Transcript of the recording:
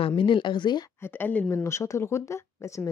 من الأغذية هتقلل من نشاط الغدة بس ما.